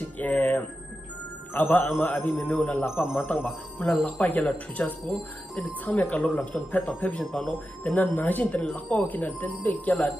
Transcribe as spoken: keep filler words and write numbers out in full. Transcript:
Aba ama abi meme una lakpa matang ba una lakpa gela thuchas po tene chame ka lob lamson phet ta phepjin pano tena najin tene lakpa kina tenbe gela.